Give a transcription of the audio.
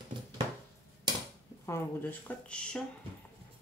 Un bout de scotch.